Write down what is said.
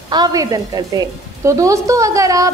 आवेदन कर दें। तो दोस्तों, अगर आप